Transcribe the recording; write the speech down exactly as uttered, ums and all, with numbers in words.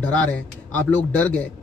डरा रहे हैं, आप लोग डर गए।